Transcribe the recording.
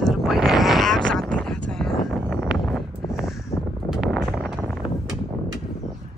पहिरो साथिरहेको छ यहाँ।